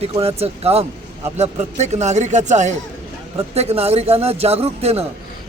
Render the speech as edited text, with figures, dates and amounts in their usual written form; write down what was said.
टिकवण्याचं काम आपल्या प्रत्येक नागरिकाचं आहे. प्रत्येक नागरिकानं जागरूकतेनं.